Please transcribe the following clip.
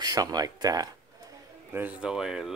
Something like that. This is the way it